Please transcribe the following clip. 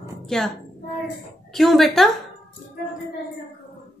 क्या? क्यों बेटा?